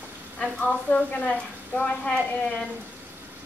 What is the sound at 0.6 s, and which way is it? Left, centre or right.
Speech, left.